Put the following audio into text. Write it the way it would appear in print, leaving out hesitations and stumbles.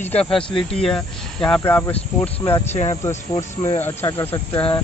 का फैसिलिटी है। यहाँ पे आप स्पोर्ट्स में अच्छे हैं तो स्पोर्ट्स में अच्छा कर सकते हैं।